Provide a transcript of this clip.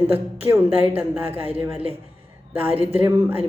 എന്തൊക്കെ ഉണ്ടായിട്ട് എന്താ കാര്യമല്ലേ? ദാരിദ്ര്യം.